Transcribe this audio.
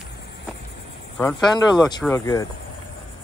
Front fender looks real good.